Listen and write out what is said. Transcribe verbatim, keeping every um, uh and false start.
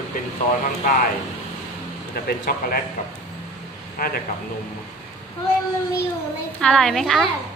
เป็นซอสข้างใต้ มันจะเป็นช็อกโกแลตกับ น่าจะกับนม ทำไมมันมีอยู่ใน อร่อยไหมคะ